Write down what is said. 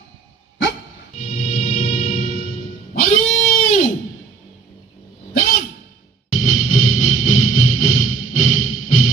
Maju! Jalan!